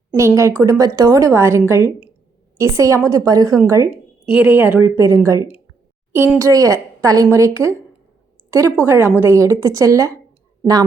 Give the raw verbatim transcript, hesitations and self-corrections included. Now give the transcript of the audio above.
நீங்கள் குடும்பத்தோடு வாருங்கள், இசையமுது பருகுங்கள், இறை அருள் பெறுங்கள். இன்றைய தலைமுறைக்கு திருப்புகழ் அமுதை எடுத்துச் செல்ல நாம்.